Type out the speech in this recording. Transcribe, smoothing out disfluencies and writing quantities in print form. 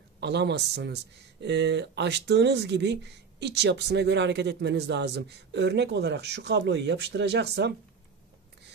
Alamazsınız. Açtığınız gibi iç yapısına göre hareket etmeniz lazım. Örnek olarak şu kabloyu yapıştıracaksam.